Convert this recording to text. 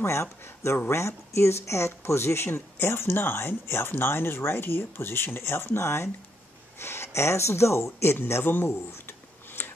Ramp. The ramp is at position F9. F9 is right here, position F9, as though it never moved.